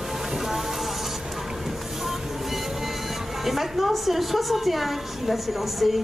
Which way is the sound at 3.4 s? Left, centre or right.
Centre.